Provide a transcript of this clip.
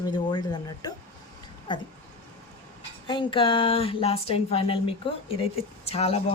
ఇది ఓల్డ్ అన్నట్టు అది. ఇంకా last and final మీకు ఇదైతే చాలా బాగుంది.